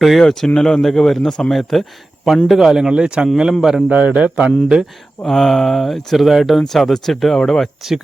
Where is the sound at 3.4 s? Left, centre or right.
Centre.